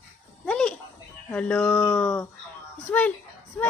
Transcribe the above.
Dali. Hello. Smile. Smile.